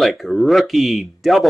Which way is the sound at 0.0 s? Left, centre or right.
Centre.